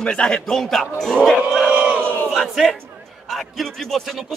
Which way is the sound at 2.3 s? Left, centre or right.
Centre.